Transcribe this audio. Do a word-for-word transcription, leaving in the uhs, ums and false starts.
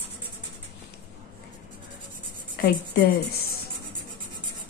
Like this.